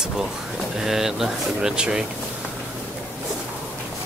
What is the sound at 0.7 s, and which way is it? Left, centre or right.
Speech, centre.